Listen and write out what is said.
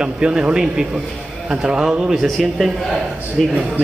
Campeones olímpicos, han trabajado duro y se sienten dignos.